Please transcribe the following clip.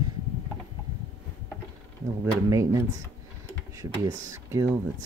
A little bit of maintenance should be a skill that